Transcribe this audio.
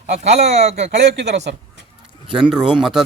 ಕಾಲ ಕಳೆಯೋಕ್ಕಿದಾರ ಸರ್? ಜನರು ಮತ.